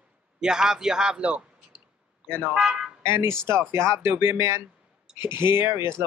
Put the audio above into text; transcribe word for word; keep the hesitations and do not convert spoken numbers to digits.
You have, you have, look, you know, any stuff. You have the women here, yes, look.